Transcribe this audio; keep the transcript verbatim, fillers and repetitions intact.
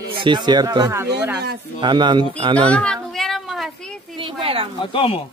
Sí, cierto. Andan, andan. Si todos anduviéramos así, sí, fuéramos. ¿Cómo?